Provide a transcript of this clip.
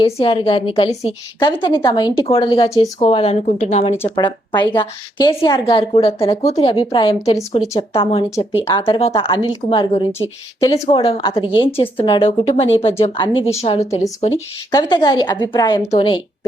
కేసీఆర్ గారిని కలిసి కవితని తమ ఇంటి కోడలిగా చేసుకోవాలనుకుంటున్నామని చెప్పడం, పైగా కేసీఆర్ గారు కూడా తన కూతురి అభిప్రాయం తెలుసుకుని చెప్తాము అని చెప్పి ఆ తర్వాత అనిల్ కుమార్ గురించి తెలుసుకోవడం, అతను ఏం చేస్తున్నాడో, కుటుంబ నేపథ్యం అన్ని విషయాలు తెలుసుకొని కవిత గారి అభిప్రాయంతోనే.